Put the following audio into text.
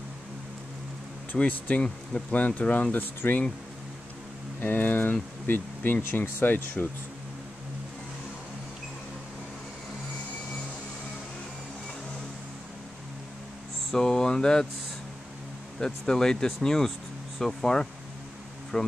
Twisting the plant around the string and pinching side shoots. So, and that's the latest news so far from